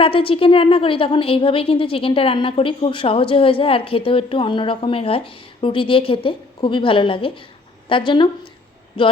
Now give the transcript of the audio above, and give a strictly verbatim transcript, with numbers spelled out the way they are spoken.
রাতে চিকেন রান্না করি তখন এইভাবেই কিন্তু চিকেনটা রান্না করি, খুব সহজে হয়ে যায় আর খেতেও একটু অন্য রকমের হয়, রুটি দিয়ে খেতে খুবই ভালো লাগে। তার জন্য। জল।